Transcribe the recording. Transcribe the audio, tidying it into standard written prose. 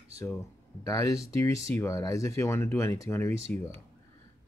So that is the receiver. That is if you want to do anything on the receiver.